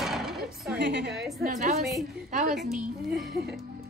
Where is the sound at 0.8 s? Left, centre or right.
Right.